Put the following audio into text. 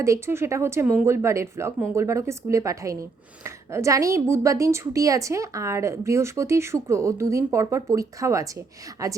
দেখছো সেটা হচ্ছে মঙ্গলবারের ভ্লগ। মঙ্গলবার ওকে স্কুলে পাঠাইনি, জানি বুধবার দিন ছুটি আছে, আর বৃহস্পতি শুক্র ও দুদিন পরপর পরীক্ষাও আছে। আর।